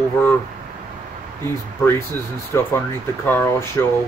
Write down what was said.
Over these braces and stuff underneath the car. I'll show.